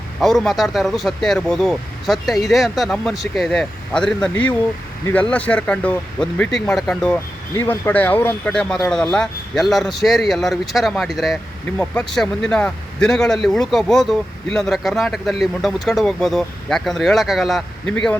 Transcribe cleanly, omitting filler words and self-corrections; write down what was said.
ಅವರು ಮಾತಾಡ್ತಾ ಇರೋದು ಸತ್ಯ ಇರ್ಬೋದು, ಸತ್ಯ ಇದೆ ಅಂತ ನಮ್ಮ ಅನಿಸಿಕೆ ಇದೆ. ಅದರಿಂದ ನೀವೆಲ್ಲ ಸೇರ್ಕೊಂಡು ಒಂದು ಮೀಟಿಂಗ್ ಮಾಡ್ಕೊಂಡು, ನೀವೊಂದು ಕಡೆ ಅವರೊಂದು ಕಡೆ ಮಾತಾಡೋದಲ್ಲ, ಎಲ್ಲರನ್ನು ಸೇರಿ ಎಲ್ಲರೂ ವಿಚಾರ ಮಾಡಿದರೆ ನಿಮ್ಮ ಪಕ್ಷ ಮುಂದಿನ ದಿನಗಳಲ್ಲಿ ಉಳ್ಕೋಬೋದು. ಇಲ್ಲಾಂದರೆ ಕರ್ನಾಟಕದಲ್ಲಿ ಮುಂಡ ಮುಚ್ಕೊಂಡು ಹೋಗ್ಬೋದು. ಯಾಕಂದರೆ ಹೇಳೋಕ್ಕಾಗಲ್ಲ ನಿಮಗೆ.